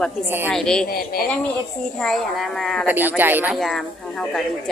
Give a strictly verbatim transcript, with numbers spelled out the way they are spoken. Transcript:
ว่าพี่สะใภ้เด้ แม่นๆ ก็ยังมี เอฟ ซี ไทยอะนะมา ก็ดีใจเนาะ มายามทางเฮาก็ดีใจ